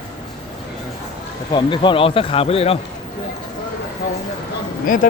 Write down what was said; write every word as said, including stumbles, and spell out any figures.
แต่พร้อมได้พร้อมออกสักขาไปเลยเนาะ นี่.